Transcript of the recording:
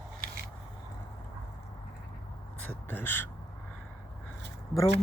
Це теж Браун.